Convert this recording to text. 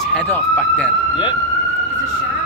Head off back then. Yep.